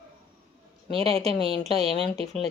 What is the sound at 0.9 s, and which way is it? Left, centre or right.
Speech, right.